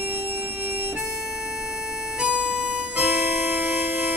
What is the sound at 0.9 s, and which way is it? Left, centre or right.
Harmonica, centre.